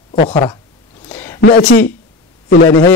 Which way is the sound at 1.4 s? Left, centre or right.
Left.